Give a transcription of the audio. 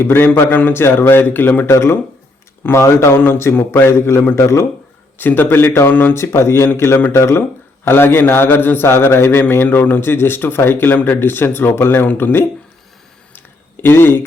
ఇబ్రహీంపట్నం నుంచి 65 కిలోమీటర్లు, mall town నుంచి 35 కిలోమీటర్లు, చింతపల్లి టౌన్ నుంచి 15 కిలోమీటర్లు, అలాగే Nagarjuna Sagar highway main road నుంచి just 5 kilometre distance లోపలనే ఉంటుంది. ఇది.